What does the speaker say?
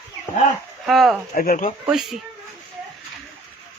হ্যাঁ। এই দেখো। কইছি।